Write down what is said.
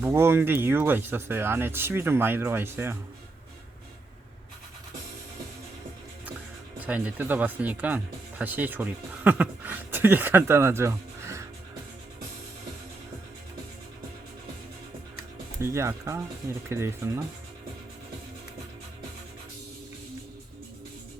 무거운 게 이유가 있었어요. 안에 칩이 좀 많이 들어가 있어요. 자, 이제 뜯어봤으니까 다시 조립. 되게 간단하죠. 이게 아까 이렇게 돼 있었나?